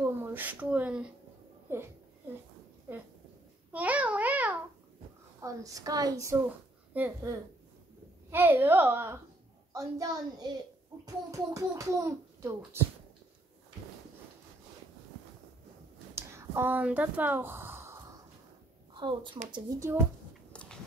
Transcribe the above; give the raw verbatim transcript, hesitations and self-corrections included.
Mol stoen. An Sky so. Hey, ja. An dann äh, pum pum pum pum dout. An dat war och haut mat de Video.